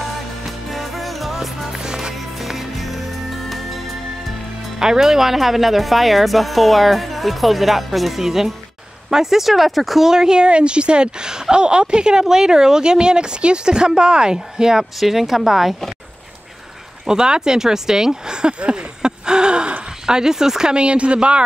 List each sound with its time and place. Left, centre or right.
0.7 s music: centre
4.7 s speech: centre
17.0 s speech: centre